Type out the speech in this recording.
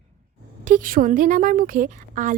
ঠিক সন্ধে নামার মুখে আলো।